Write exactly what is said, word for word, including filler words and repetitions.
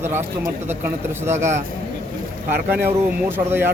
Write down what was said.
ರಾಷ್ಟ್ರ ಮಟ್ಟದ ಕಣ್ಣು ತೆರೆಸಿದಾಗ ಕಾರ್ಖಾನೆಯವರು ಮೂರು ಸಾವಿರದ ಎರಡು.